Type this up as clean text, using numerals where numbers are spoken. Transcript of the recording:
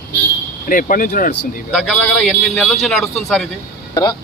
అంటే ఎప్పటి నుంచి నడుస్తుంది? దగ్గర దగ్గర 8 నెలల నుంచి నడుస్తుంది సార్ ఇది.